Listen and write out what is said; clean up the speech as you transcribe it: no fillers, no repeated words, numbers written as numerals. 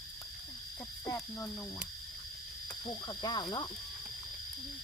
แซ่บๆ นัวๆ หุงข้าวเจ้าเนาะ.